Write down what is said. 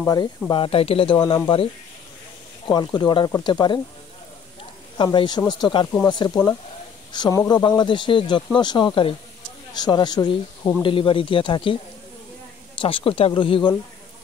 নাম্বারে বা টাইটেলে দেওয়া নাম্বারে কল করে অর্ডার করতে পারেন। আমরা এই সমস্ত কার্পু মাছের পোনা সমগ্র বাংলাদেশে যত্ন সহকারে সরাসরি হোম ডেলিভারি দিয়ে থাকি। চাষ করতে আগ্রহীগণ।